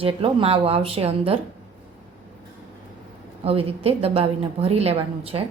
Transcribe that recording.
જેટલો માવો આવશે અંદર. આવી રીતે દબાવીને ભરી લેવાનું છે.